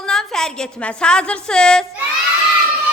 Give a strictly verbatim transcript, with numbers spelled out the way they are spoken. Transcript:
Fərq etməz. Hazırsınız?